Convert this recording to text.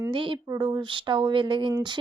ఇప్పుడు స్టవ్ వెలిగించి.